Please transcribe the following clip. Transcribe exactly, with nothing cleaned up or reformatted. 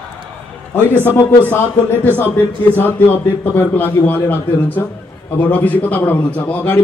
अहिलेसम्मको सागको latest update के छ, त्यो अपडेट तपाईँहरूको लागि उहाँले राख्दै हुनुहुन्छ। अब रविजी कताबाट हुनुहुन्छ? अब अगाडि।